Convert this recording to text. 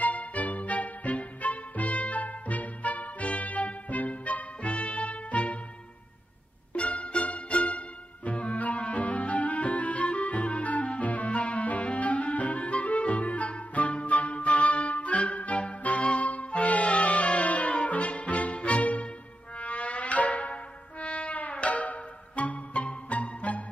(no speech)